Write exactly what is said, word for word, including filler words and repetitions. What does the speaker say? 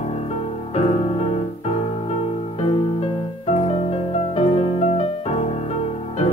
(no speech)